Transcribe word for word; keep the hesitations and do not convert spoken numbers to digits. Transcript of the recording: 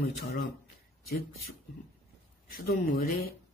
물처럼, 즉 수, 수돗물의.